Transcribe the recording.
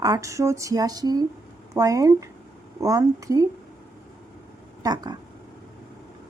886.13 টাকা।